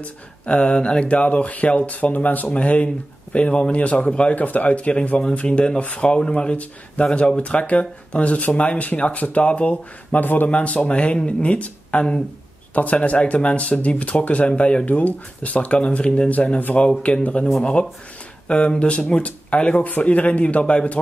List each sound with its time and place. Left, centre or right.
0.0 s speech: left
10.2 s speech: left
10.5 s speech: left
13.0 s speech: left
16.3 s speech: left
18.5 s speech: left